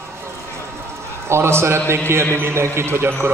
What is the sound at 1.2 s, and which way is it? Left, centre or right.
A man's voice, right.